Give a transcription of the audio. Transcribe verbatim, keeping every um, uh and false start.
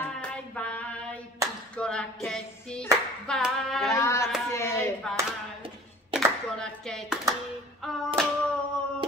Vai, vai, piccola Ketty, vai, Grazie. Vai, vai, piccola Ketty, oh.